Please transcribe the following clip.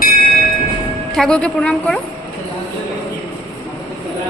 ঠাকুরকে প্রণাম করো।